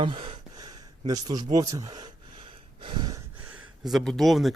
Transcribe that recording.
Держслужбовцям, забудовникам.